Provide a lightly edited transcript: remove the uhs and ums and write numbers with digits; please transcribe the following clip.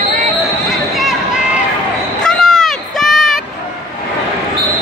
Come on, Zach!